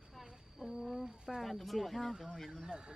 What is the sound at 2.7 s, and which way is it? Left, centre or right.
Speech, right.